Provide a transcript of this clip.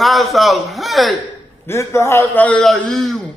Hot sauce, hey, this the hot sauce that I use.